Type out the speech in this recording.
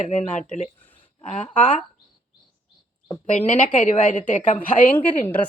നാട്ടിൽ. ആ പെണ്ണിനെ കരിവാരി തേക്കാൻ ഭയങ്കര ഇൻട്രസ്റ്റ്.